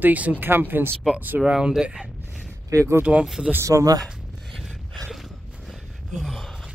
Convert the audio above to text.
Decent camping spots around it. Be a good one for the summer.